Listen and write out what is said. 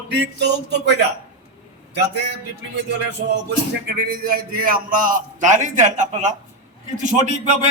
সঠিক তদন্ত কইরা যাতে বিপ্লবী দলের সভাপতি সেক্রেটারি যে আমরা জানি দেন আপনারা, কিন্তু সঠিকভাবে।